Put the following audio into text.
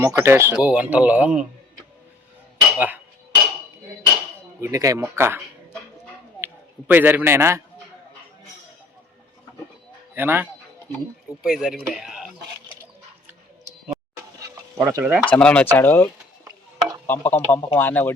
ముక్క టేస్ట్ వంటల్లో. అబ్బా, గుండెకాయ ముక్క ఉప్పు జరిపినాయినా? ఏనా ఉప్పు జరిపినాయా? చంద్రన్న వచ్చాడు. పంపకం పంపకం ఆనే.